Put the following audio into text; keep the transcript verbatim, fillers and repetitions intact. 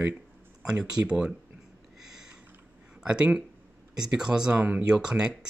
On your keyboard. I think it's because um your connect.